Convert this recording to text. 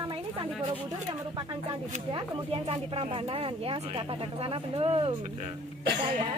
Ini Candi Borobudur yang merupakan candi Buddha, kemudian Candi Prambanan ya, sudah pada ke sana belum? Sudah. Sudah ya.